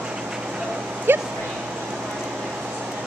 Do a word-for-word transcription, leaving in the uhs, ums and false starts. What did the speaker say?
Yep.